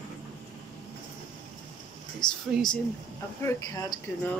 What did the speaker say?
It's freezing. I've got a cardigan on.